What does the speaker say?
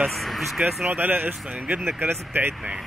بس مفيش كراسي نقعد عليها، قشطه يعني جبنا الكراسي بتاعتنا يعني.